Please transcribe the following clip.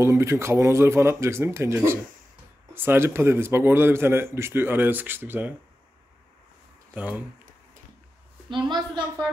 Oğlum bütün kavanozları falan atmayacaksın değil mi tencerenin içine? Sadece patates. Bak orada da bir tane düştü, araya sıkıştı bir tane. Tamam. Normal sudan farkı.